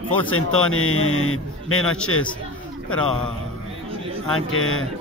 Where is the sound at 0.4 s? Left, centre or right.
Left.